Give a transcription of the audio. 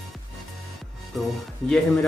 तो ये है मेरा।